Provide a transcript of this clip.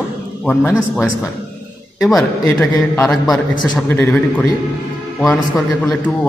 One minus y square. এবার এটাকে আর একবার এক্সের সাপেক্ষে ডেরিভেটিভ করি। ওয়ান স্কোয়ারকে করলে টু।